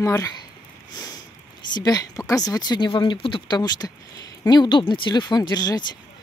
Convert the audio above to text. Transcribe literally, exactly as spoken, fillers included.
Себя показывать сегодня вам не буду, потому что неудобно телефон держать.